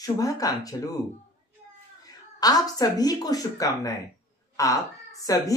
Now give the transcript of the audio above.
शुभाकांक्षलु। आप सभी को शुभकामनाएं। आप सभी।